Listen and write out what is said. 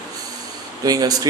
Doing a screen.